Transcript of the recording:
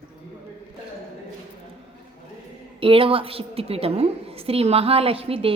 ఏడవ శక్తిపీఠము శ్రీ మహాలక్ష్మి.